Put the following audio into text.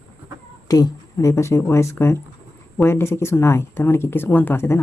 টি, আর এই পাশে Y square, ওয়াইয়ের নিচে কিছু নাই, তার মানে কি কিছু ওয়ান তো আছে, তাই না?